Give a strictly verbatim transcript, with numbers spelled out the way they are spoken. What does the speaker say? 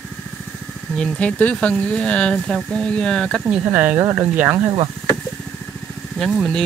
Nhìn thấy tưới phân theo cái cách như thế này rất là đơn giản ha các bạn. Nhấn mình đi.